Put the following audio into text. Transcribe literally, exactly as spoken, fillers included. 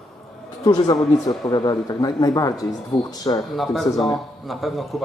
Którzy zawodnicy odpowiadali tak naj, najbardziej z dwóch, trzech w tym Na pewno, sezonie? Na pewno Kuba.